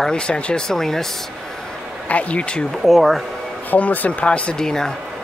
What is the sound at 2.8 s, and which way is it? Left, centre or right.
Speech, centre.